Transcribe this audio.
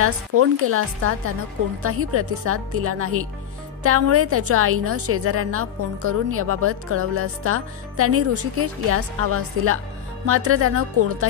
यास फोन केला असता त्यानं कोणताही प्रतिसाद दिला नाही. त्यामुळे त्याच्या आईनं शेजाऱ्यांना फोन करून याबाबत कळवलं असता त्यांनी ऋषिकेश यास आवाज दिला, मात्र त्यानं कोणताही